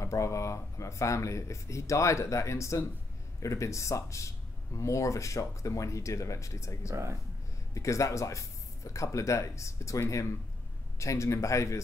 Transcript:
My brother, my family, if he died at that instant, it would have been such more of a shock than when he did eventually take his own life. Because that was like a couple of days between him changing in behaviours.